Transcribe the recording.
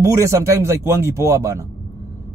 Bure sometimes haikuangi poa bana.